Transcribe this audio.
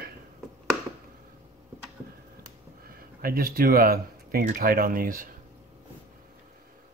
I just do a finger tight on these.